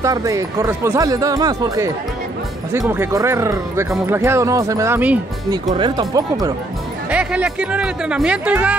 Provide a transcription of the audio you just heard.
Tarde corresponsales nada más, porque así como que correr de camuflajeado no se me da a mí, ni correr tampoco, pero... ¡Éjele, aquí no era el entrenamiento, oiga!